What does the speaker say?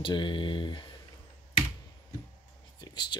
Do fixture.